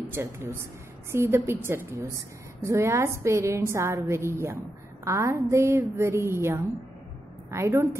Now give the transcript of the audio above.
Picture clues. See the picture clues. Zoya's parents are very young. Are they very young? I don't